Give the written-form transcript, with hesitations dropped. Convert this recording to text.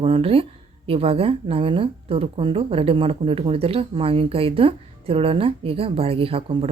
ನೋಡ್ರಿ. ಇವಾಗ ನಾವೇನು ತುರ್ಕೊಂಡು ರೆಡಿ ಮಾಡ್ಕೊಂಡು ಇಟ್ಕೊಂಡಿದ್ದಲ್ಲ ಮಾವಿನಕಾಯಿದು ತಿರುಳನ್ನು ಈಗ ಬಾಳ್ಗಿಗೆ ಹಾಕೊಂಡ್ಬಿಡೋಣ.